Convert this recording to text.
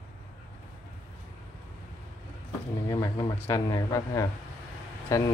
Cái mặt nó mặt xanh này các bác ha, xanh.